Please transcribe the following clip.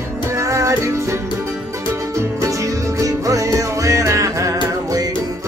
I do too. But you keep running when I'm waiting.